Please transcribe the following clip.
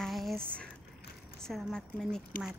Guys, selamat menikmati.